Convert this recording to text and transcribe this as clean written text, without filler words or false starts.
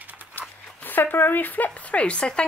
February flip through. So thank